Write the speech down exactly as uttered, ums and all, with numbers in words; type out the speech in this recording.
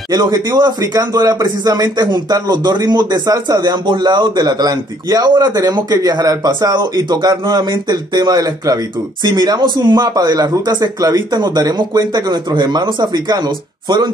El objetivo de Africando era precisamente juntar los dos ritmos de salsa de ambos lados del Atlántico. Y ahora tenemos que viajar al pasado y tocar nuevamente el tema de la esclavitud. Si miramos un mapa de las rutas esclavistas, nos daremos cuenta que nuestros hermanos africanos fueron